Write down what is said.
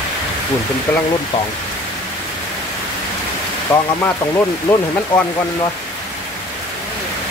ปุ่นเพิ่นกำลังร่นตอง ตองเอามาต้องร่นให้มันอ่อนก่อนเนาะ